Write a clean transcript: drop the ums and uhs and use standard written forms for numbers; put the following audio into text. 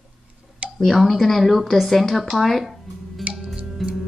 We're only gonna loop the center part.